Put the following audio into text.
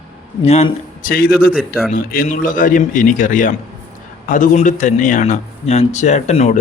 ഞാൻ ചെയ്തത് തെറ്റാണ് എന്നുള്ള കാര്യം എനിക്കറിയാം. അതുകൊണ്ട് തന്നെയാണ് ഞാൻ ചേട്ടനോട്.